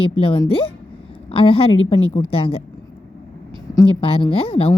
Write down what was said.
ஷேப்பில் வந்து அழகாக ரெடி பண்ணி கொடுத்தாங்க. இங்கே பாருங்கள், ரவுண்ட்.